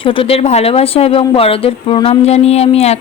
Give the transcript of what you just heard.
ছোটদের ভালোবাসা এবং বড়দের প্রণাম জানিয়ে আমি এক।